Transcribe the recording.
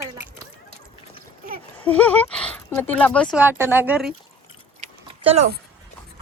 मग तिला बसू वाटना घरी. चलो.